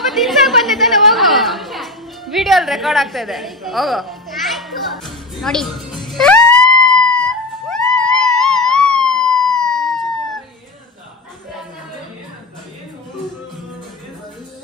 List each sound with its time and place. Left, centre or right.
0.1 s a sound: centre
8.4 s music: centre
8.9 s emergency vehicle: centre
9.5 s police car: centre